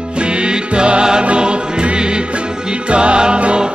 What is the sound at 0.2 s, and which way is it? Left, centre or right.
Music, right.